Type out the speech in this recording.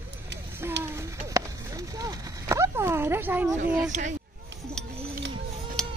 Zo. Hoppa, daar zijn we weer.